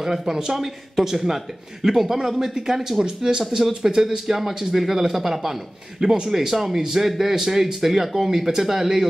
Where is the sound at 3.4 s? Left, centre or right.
Centre.